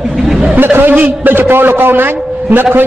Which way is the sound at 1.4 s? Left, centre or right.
Right.